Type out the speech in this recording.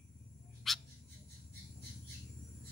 (no speech)